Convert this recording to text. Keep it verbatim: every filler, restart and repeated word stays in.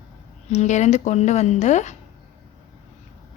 இங்கேருந்து கொண்டு வந்து.